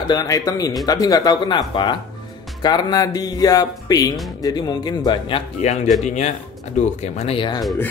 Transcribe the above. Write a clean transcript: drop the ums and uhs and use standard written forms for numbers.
Dengan item ini, tapi nggak tahu kenapa, karena dia pink, jadi mungkin banyak yang jadinya, aduh kayak mana ya.